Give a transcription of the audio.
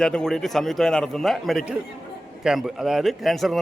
പഞ്ചായത്തും കൂടിയിട്ട് സംയുക്തമായി നടത്തുന്ന മെഡിക്കൽ ക്യാമ്പ്, അതായത് ക്യാൻസർ.